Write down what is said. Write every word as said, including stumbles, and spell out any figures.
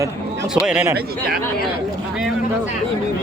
มันสวยอะไรนั่น